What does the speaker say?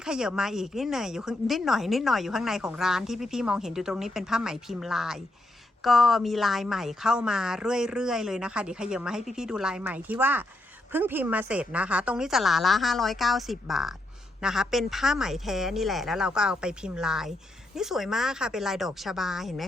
ขยับมาอีกนิดหน่อยอยู่ข้างนิดหน่อยนิดหน่อยอยู่ข้างในของร้านที่พี่ๆมองเห็นอยู่ตรงนี้เป็นผ้าไหมพิมพ์ลาย ก็มีลายใหม่เข้ามาเรื่อยๆเลยนะคะเดี๋ยวขยับมาให้พี่ๆดูลายใหม่ที่ว่าเพิ่งพิมพ์มาเสร็จนะคะ ตรงนี้จะหลาละ590 บาทนะคะ เป็นผ้าไหมแท้นี่แหละ แล้วเราก็เอาไปพิมพ์ลาย นี่สวยมากค่ะ เป็นลายดอกชบาเห็นไหม